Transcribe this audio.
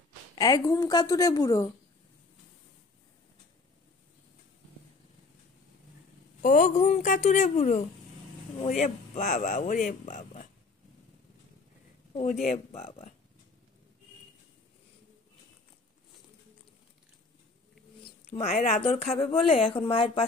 এই ঘুম কাতুরে বুড়ো, ও ঘুম কাতুরে বুড়ো, ওরে বাবা, ওরে বাবা, ওরে বাবা। মায়ের আদর খাবে বলে এখন মায়ের পাশে।